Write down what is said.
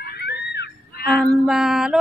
Ăn ꞌva